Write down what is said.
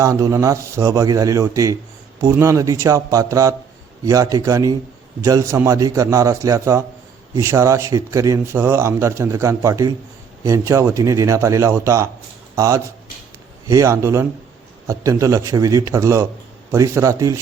आंदोलनात सहभागी झालेले होते. पूर्णा नदीच्या पात्रात या ठिकाणी जलसमाधी करणार असल्याचा इशारा शेतकऱ्यांसह आमदार चंद्रकांत पाटील यांच्या वतीने देण्यात आलेला होता. आज हे आंदोलन अत्यंत लक्षवेधी ठरलं. परिसरातील.